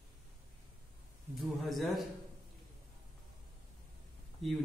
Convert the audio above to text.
2000।